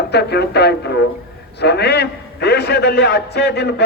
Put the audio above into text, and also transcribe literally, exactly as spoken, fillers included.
ಅಂತ ಕೇಳ್ತಾ ಇದ್ರು. ಸ್ವಾಮಿ, ದೇಶದಲ್ಲಿ ಅಚ್ಚೇ ದಿನ.